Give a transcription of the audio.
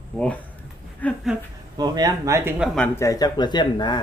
โอ้ บ่แม่นหมายถึงว่ามั่นใจจักเปอร์เซ็นต์นะ